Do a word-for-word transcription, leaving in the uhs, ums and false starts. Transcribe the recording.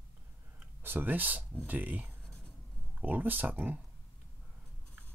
So this D, all of a sudden,